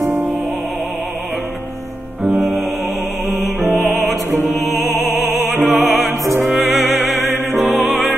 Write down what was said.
Done. O Lord God, and stain thy